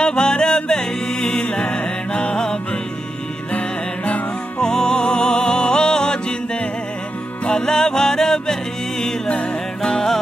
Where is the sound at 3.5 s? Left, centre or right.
Left.